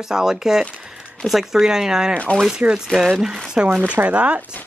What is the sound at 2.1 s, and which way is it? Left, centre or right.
Speech, left.